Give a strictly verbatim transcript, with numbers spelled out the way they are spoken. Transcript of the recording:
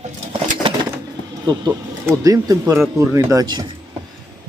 Тобто один температурний датчик.